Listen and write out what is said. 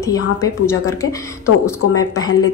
थी यहाँ पे पूजा करके, तो उसको मैं पहन लेती।